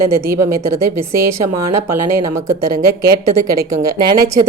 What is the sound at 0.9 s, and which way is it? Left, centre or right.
Speech, right.